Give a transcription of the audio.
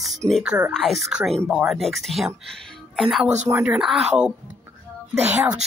Snicker ice cream bar next to him. And I was wondering, I hope they have